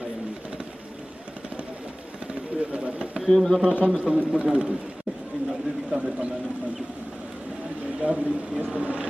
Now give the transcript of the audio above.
Tajemniczy. Dziękujemy bardzo. Dziękujemy, zapraszamy do niespodzianki. Dzień dobry, witamy pana Andrzej Gawlik, jestem.